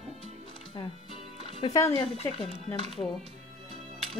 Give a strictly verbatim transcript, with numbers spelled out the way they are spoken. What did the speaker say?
Oh. We found the other chicken, number four.